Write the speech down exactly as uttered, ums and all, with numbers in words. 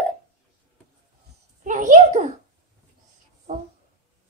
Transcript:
Now you go. Oh.